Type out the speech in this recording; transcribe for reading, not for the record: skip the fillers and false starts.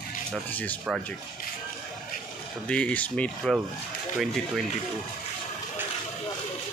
That is his project. Today is May 12, 2022.